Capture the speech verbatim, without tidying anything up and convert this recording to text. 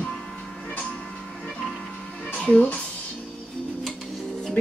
Cubes.